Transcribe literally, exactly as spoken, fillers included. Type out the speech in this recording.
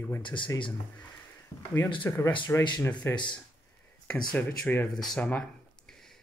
Winter season. We undertook a restoration of this conservatory over the summer.